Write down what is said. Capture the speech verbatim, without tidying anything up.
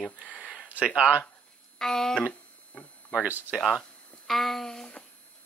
Say ah. Uh. Let me, Marcus, say ah. Uh.